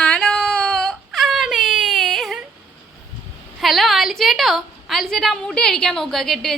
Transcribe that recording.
ആണോ? ആണേ. ഹലോ ആലിച്ചേട്ടോ, ആലിച്ചേട്ടാ മുടി അഴിക്കാൻ നോക്കുക, കെട്ടി.